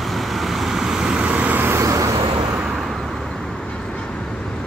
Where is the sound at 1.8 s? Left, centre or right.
Right.